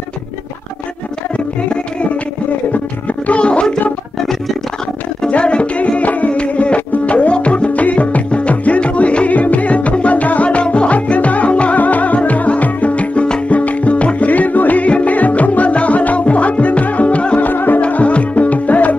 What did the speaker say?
وچ جھاتل جھڙڪي، تون چپن وچ جھاتل جھڙڪي۔ او اٹھی اٹھی روہی میں گھملارا مہکنا مارا، اٹھی روہی میں گھملارا مہکنا مارا۔